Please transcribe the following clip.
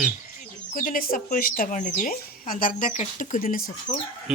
ಕುದಿನೆ ಸೊಪ್ಪು ಇಷ್ಟು ತಗೊಂಡಿದ್ದೀವಿ, ಒಂದು ಅರ್ಧ ಕಟ್ಟು ಕುದಿನೆ ಸೊಪ್ಪು.